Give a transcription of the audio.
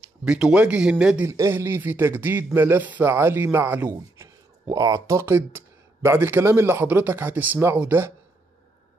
بتواجه النادي الأهلي في تجديد ملف علي معلول. وأعتقد بعد الكلام اللي حضرتك هتسمعه ده.